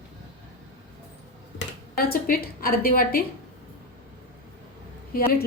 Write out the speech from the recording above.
तांदळाचं पीठ अर्धी वाटी.